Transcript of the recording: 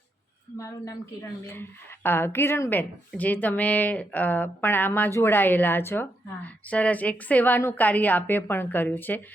મારું નામ કિરણબેન. કિરણબેન, જે તમે પણ આમાં જોડાયેલા છો. હા. સરસ, એક સેવાનું કાર્ય આપે પણ કર્યું છે.